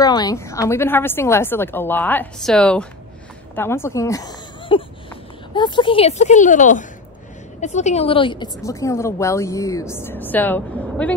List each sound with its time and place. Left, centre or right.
0.0 s speech: centre